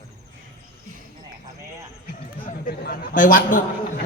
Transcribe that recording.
ไปวัดลูก